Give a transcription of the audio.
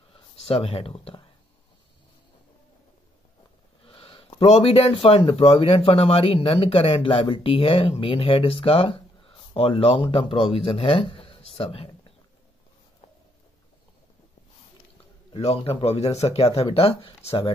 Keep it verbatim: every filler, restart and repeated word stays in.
सब हेड होता है। Provident fund, provident fund हमारी non current liability है, मेन हेड इसका, और long term provision है sub head. Long term provision इसका क्या था बेटा? सब हेड।